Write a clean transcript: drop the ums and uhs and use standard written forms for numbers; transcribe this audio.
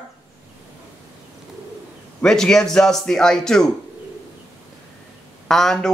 which gives us the I2. And